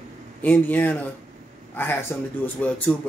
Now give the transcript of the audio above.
Indiana, I had something to do as well too.